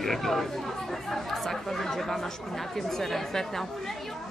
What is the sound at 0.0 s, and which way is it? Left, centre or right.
Speech, centre.